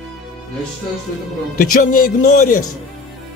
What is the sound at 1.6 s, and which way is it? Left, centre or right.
Speech, left.